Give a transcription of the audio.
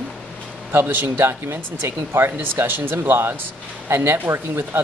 Publishing documents and taking part in discussions and blogs, and networking with